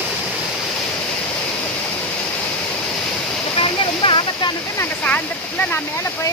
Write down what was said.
பாருங்க, ரொம்ப ஆபத்தானது. நாங்கள் சாயந்தரத்துக்குள்ள நான் மேலே போய்.